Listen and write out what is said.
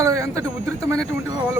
ఎంతటి ఉధృతమైనటువంటి వాళ్ళు.